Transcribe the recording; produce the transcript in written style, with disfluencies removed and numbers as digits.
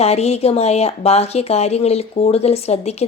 ശാരീരികമായ ബാഹ്യകാര്യങ്ങളിൽ കൂടുതൽ ശ്രദ്ധിക്കുന്ന.